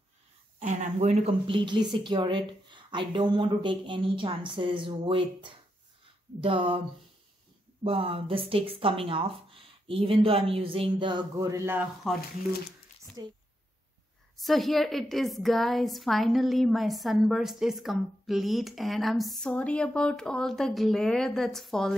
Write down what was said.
And I'm going to completely secure it. I don't want to take any chances with the sticks coming off, even though I'm using the Gorilla hot glue stick. So here it is, guys. Finally, my sunburst is complete, and I'm sorry about all the glare that's falling.